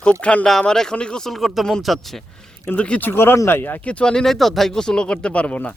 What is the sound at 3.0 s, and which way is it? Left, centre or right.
Speech, left.